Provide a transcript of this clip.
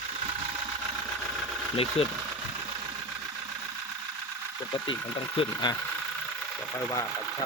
ไม่ขึ้น ปกติมันต้องขึ้นอ่ะ เดี๋ยวค่อยว่ากัน